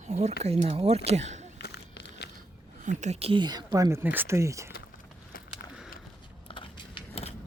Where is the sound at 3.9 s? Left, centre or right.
Right.